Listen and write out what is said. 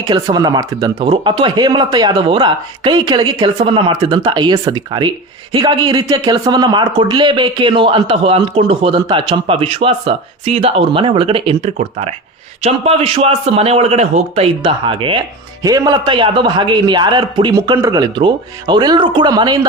ಕೆಲಸವನ್ನ ಮಾಡ್ತಿದ್ದಂಥವರು ಅಥವಾ ಹೇಮಲತಾ ಯಾದವ್ ಅವರ ಕೈ ಕೆಳಗೆ ಕೆಲಸವನ್ನ ಮಾಡ್ತಿದ್ದಂಥ IAS ಅಧಿಕಾರಿ. ಹೀಗಾಗಿ ಈ ರೀತಿಯ ಕೆಲಸವನ್ನ ಮಾಡಿಕೊಡ್ಲೇಬೇಕೇನೋ ಅಂತ ಅಂದ್ಕೊಂಡು ಹೋದಂತ ಚಂಪಾ ವಿಶ್ವಾಸ್ ಸೀದಾ ಅವ್ರ ಮನೆ ಒಳಗಡೆ ಎಂಟ್ರಿ ಕೊಡ್ತಾರೆ. ಚಂಪಾ ವಿಶ್ವಾಸ್ ಮನೆ ಒಳಗಡೆ ಹೋಗ್ತಾ ಇದ್ದ ಹಾಗೆ ಹೇಮಲತಾ ಯಾದವ್ ಹಾಗೆ ಇನ್ನು ಯಾರ್ಯಾರು ಪುಡಿ ಮುಖಂಡರುಗಳಿದ್ರು ಅವರೆಲ್ಲರೂ ಕೂಡ ಮನೆಯಿಂದ.